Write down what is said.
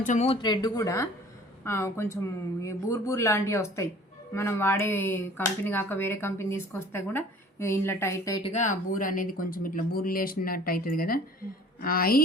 కొంచెము థ్రెడ్ కూడా కొంచెము బూర్ బూర్ లాంటివి వస్తాయి. మనం వాడే కంపెనీ కాక వేరే కంపెనీ తీసుకొస్తే కూడా ఇంట్లో టైట్ టైట్గా బూర్ అనేది కొంచెం ఇట్లా బూర్లు వేసినట్టు అవుతుంది కదా, అవి.